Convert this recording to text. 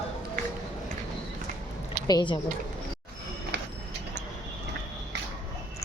পেয়ে যাব।